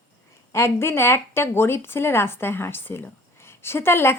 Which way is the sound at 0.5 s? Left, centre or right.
Left.